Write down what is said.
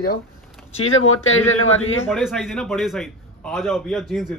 जाओ, चीजें बहुत प्यारी रहने वाली है। बड़े साइज है ना, बड़े साइज। आ जाओ भैया, जीन्स।